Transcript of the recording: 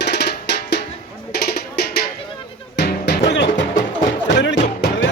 ചിലര് വിളിക്കും.